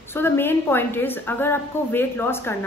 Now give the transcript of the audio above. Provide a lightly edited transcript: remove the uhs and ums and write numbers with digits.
So the main point is, अगर आपको weight loss करना